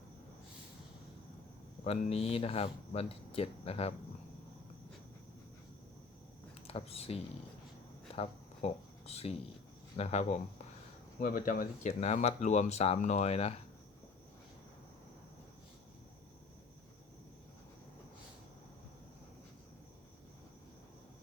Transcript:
วันนี้นะครับวันที่7นะครับ /4/64นะครับผม งวดประจำวันที่7นะมัดรวม3นอยนะ